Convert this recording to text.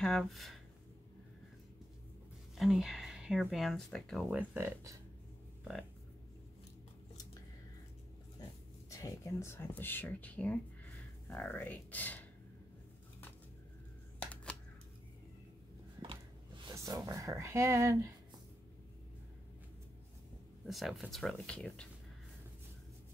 Have any hairbands that go with it, but take inside the shirt here. All right. Put this over her head. This outfit's really cute.